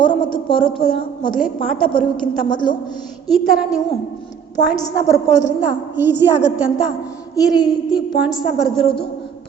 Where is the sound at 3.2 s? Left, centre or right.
Centre.